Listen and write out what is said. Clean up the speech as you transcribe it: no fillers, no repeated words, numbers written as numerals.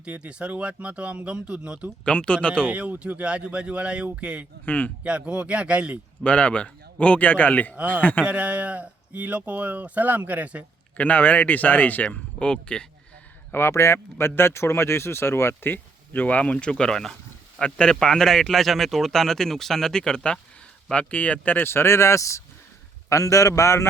હતી શરૂઆતમાં તો આમ ગમતું જ નહોતું. અને ગમતું જ નહોતું. એવું થયું કે આજુબાજુવાળા એવું કે કે આ ઘો ક્યાં ગાયલી. બરાબર, ગો ક્યાં કાલી. હા, અત્યારે એ લોકો સલામ કરે છે. કે ના, વેરાયટી સારી છે એમ. ઓકે, હવે આપણે બધા જ છોડમાં જોઈશું શરૂઆતથી. જો, આમ ઊંચું કરવાના. અત્યારે પાંદડા એટલા છે, અમે તોડતા નથી, નુકસાન નથી કરતા. બાકી અત્યારે સરેરાશ અંદર બહારના.